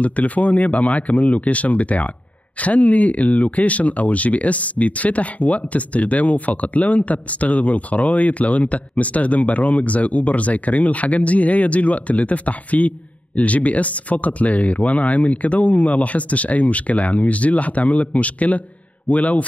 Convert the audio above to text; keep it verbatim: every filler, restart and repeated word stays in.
للتليفون يبقى معاك كمان ال location بتاعك. خلي ال location أو ال GPS بيتفتح وقت استخدامه فقط. لو انت بتستخدم الخرايط، لو انت مستخدم برامج زي اوبر زي كريم، الحاجات دي هي دي الوقت اللي تفتح فيه ال GPS فقط لا غير. وأنا عامل كده وما لاحظتش اي مشكلة، يعني مش دي اللي هتعمل لك مشكلة. ولو.